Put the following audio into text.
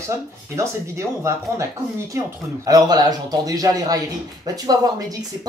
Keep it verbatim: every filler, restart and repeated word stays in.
Et dans cette vidéo, on va apprendre à communiquer entre nous. Alors voilà, j'entends déjà les railleries. Bah tu vas voir Mehdi que c'est pas